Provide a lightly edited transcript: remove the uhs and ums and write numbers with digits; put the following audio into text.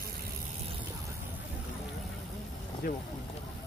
이제 먹고 이제 먹고.